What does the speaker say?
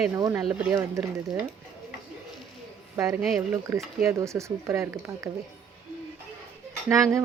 என்னவோ நல்லபடியாக வந்திருந்தது. பாருங்கள் எவ்வளோ கிறிஸ்பியாக தோசை சூப்பராக இருக்குது பார்க்கவே. நாங்கள்.